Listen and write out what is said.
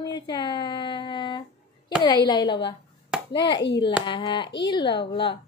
Milca. Ini la ilaha illallah. La ilaha illallah.